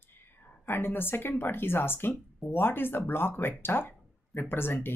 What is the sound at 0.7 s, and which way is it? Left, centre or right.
Speech, left.